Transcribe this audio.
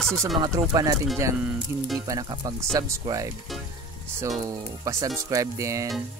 So sa mga tropa natin dyan hindi pa nakapag-subscribe, so pa-subscribe din.